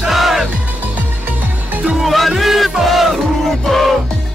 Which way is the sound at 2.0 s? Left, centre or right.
Centre.